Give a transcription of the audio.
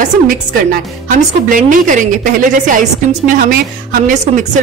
से मिक्स करना है। हम इसको ब्लेंड नहीं करेंगे। पहले जैसे आइसक्रीम्स में हमने इसको मिक्सर।